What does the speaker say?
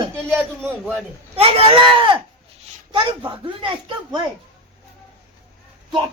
તે લે તું મોંઘવા દે. એ ડોલા, તારું ભાગલું નાખ કે ભાઈ. તો.